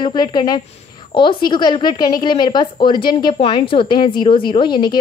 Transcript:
Calculate करना है। OC को कैलकुलेट करने के लिए मेरे पास ओरिजिन के पॉइंट्स होते हैं 0 0, यानी कि।